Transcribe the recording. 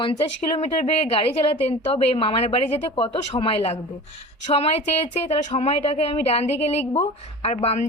50 kilometre বেগে গাড়ি চালাতেন, তবে মামার বাড়ি যেতে কত সময় লাগতো? সময় চেয়েছে, তাহলে সময়টাকে আমি ডান দিকে লিখবো আর বাম।